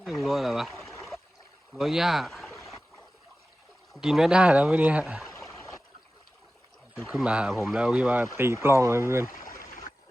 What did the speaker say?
เรื่องรั้วอะไรวะ รั้วหญ้า กินไม่ได้แล้ววันนี้ฮะ ขึ้นมาหาผมแล้วพี่ว่าตีกล้องเลยเพื่อน